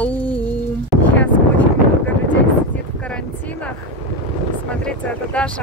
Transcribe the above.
Сейчас очень много людей сидит в карантинах. Смотрите, это Даша.